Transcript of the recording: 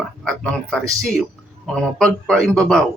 at mga Pariseo, mga mapagpaimbabaw.